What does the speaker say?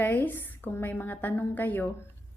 Guys, kung may mga tanong kayo,